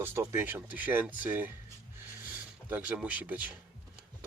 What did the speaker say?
150 tysięcy. Także musi być.